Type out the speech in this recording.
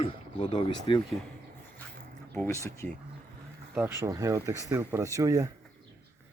Плодові стрілки по висоті. Так що геотекстил працює.